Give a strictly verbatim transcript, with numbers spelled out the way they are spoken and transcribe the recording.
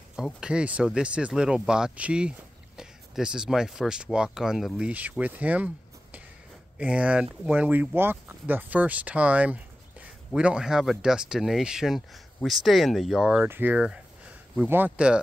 Okay, so this is little Bachi. This is my first walk on the leash with him. And when we walk the first time, we don't have a destination. We stay in the yard here. We want the